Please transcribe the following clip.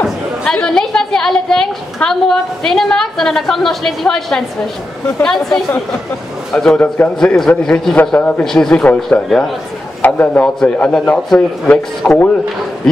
Also nicht, was ihr alle denkt, Hamburg, Dänemark, sondern da kommt noch Schleswig-Holstein zwischen. Ganz wichtig. Also das Ganze ist, wenn ich richtig verstanden habe, in Schleswig-Holstein, ja? An der Nordsee. An der Nordsee wächst Kohl.